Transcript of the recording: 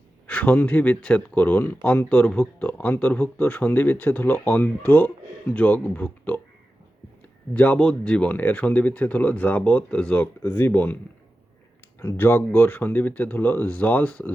সন্ধি বিচ্ছেদ করুন। অন্তর্ভুক্ত, অন্তর্ভুক্ত সন্ধি বিচ্ছেদ হলো অন্ত যোগ ভুক্ত। যাবজ্জীবন, এর সন্ধি বিচ্ছেদ হলো যাবৎ যোগ জীবন। যজ্ঞর সন্ধি বিচ্ছেদ হলো যশ।